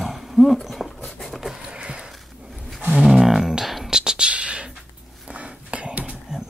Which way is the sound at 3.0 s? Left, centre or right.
Centre.